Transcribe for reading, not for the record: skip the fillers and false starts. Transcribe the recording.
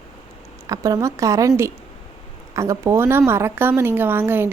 அப்புறமா கரண்டி. அங்கே போனால் மறக்காமல் நீங்கள் வாங்க வேண்டிய.